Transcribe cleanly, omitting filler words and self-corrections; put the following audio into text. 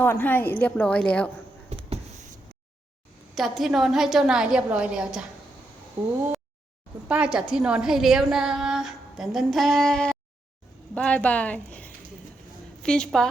อนให้เรียบร้อยแล้ว จัดที่นอนให้เจ้านายเรียบร้อยแล้วจ้ะโอ้คุณป้าจัดที่นอนให้แล้วนะแทนแทนแทน Bye bye. Viel Spaß.